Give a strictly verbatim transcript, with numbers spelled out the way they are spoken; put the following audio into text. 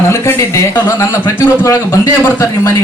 ಅನ್ಕೊಂಡಿದ್ದೆ, ನನ್ನ ಪ್ರತಿರೂಪದೊಳಗೆ ಬಂದೇ ಬರ್ತಾರೆ ನಿಮ್ಮ ಮನೆಗೆ.